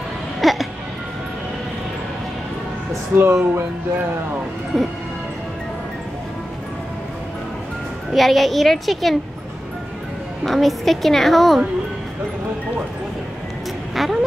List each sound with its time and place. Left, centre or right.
0.4 s music: centre
2.9 s speech: right
4.7 s a woman's voice: centre
8.1 s a woman's voice: centre
10.4 s a woman's voice: centre
13.9 s a woman's voice: centre